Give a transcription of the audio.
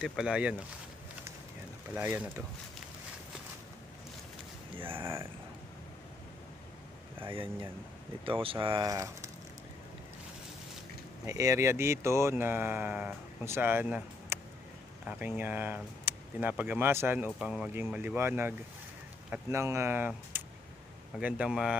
Ito palayan, no? Yan, palayan na to. Yan. Palayan yan. Dito ako sa may area dito na kung saan aking pinapagamasan upang maging maliwanag at ng magandang.